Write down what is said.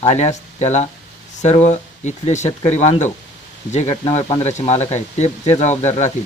आल्यास त्याला सर्व इथले शेतकरी बांधव जे गट नंबर 15चे मालक आहेत ते जबाबदार राहतील.